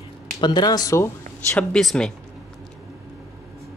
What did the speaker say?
1526 में।